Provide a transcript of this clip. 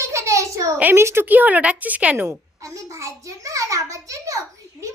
এখানে এসো। এই মিষ্টু, কি হলো, ডাকছিস কেন? আমি ভাইয়ের জন্য আর আমার জন্য।